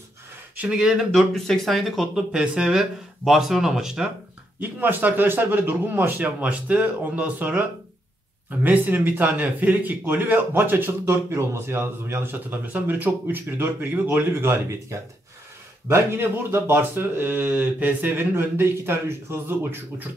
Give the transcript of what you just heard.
Şimdi gelelim 487 kodlu PSV Barcelona maçına. İlk maçta arkadaşlar böyle durgun başlayan maçtı. Ondan sonra Messi'nin bir tane free kick golü ve maç açıldı, 4-1 olması lazım yanlış hatırlamıyorsam. Böyle çok 3-1 4-1 gibi gollü bir galibiyet geldi. Ben yine burada PSV'nin önünde iki tane hızlı uçurtma.